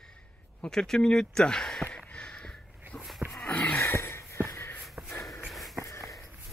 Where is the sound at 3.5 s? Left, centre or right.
Left.